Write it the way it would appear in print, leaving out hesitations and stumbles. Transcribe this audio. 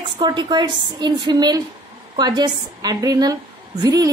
Corticoids in female causes adrenal.